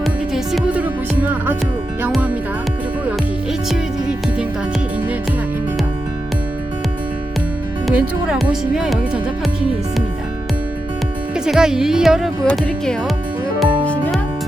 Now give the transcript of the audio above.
여기 대시보드를 보시면 아주 양호합니다. 그리고 여기 HUD 기능까지 있는 차량입니다. 왼쪽으로 와보시면 여기 전자 파킹이 있습니다. 제가 2열을 보여드릴게요. 보시면.